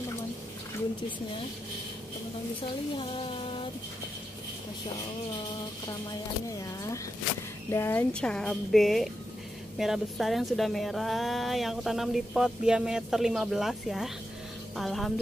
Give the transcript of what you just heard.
Teman-teman, buncisnya teman-teman bisa lihat, Masya Allah keramaiannya ya. Dan cabe merah besar yang sudah merah yang aku tanam di pot diameter 15 ya. Alhamdulillah.